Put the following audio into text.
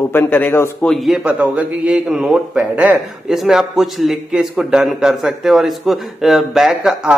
open करेगा उसको ये पता होगा कि ये एक नोटपैड है, इसमें आप कुछ लिख के इसको डन कर सकते हो और इसको बैक